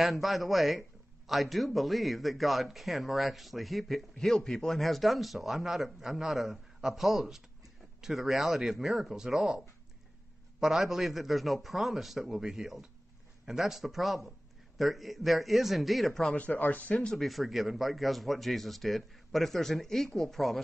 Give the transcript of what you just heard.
And by the way, I do believe that God can miraculously heal people and has done so. I'm not opposed to the reality of miracles at all. But I believe that there's no promise that we'll be healed. And that's the problem. There is indeed a promise that our sins will be forgiven because of what Jesus did. But if there's an equal promise